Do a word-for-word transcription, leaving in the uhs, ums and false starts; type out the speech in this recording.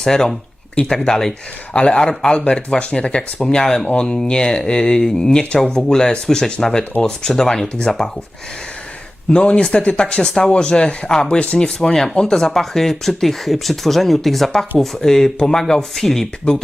I tak dalej. Ale Albert właśnie, tak jak wspomniałem, on nie, nie chciał w ogóle słyszeć nawet o sprzedawaniu tych zapachów. No niestety tak się stało, że... A, bo jeszcze nie wspomniałem, on te zapachy, przy, tych, przy tworzeniu tych zapachów y, pomagał Filip. Był